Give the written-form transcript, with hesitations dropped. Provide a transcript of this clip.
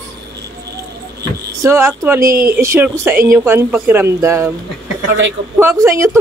So actually, i-share ko sa inyo kung anong pakiramdam. Aray ko po. Kung ako sa inyo.